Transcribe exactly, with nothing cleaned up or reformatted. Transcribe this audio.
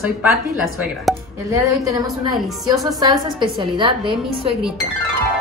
Soy Patti, la suegra. El día de hoy tenemos una deliciosa salsa especialidad de mi suegrita.